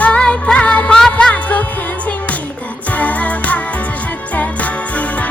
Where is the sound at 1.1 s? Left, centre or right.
Left.